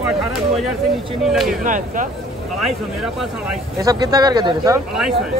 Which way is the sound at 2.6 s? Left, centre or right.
Centre.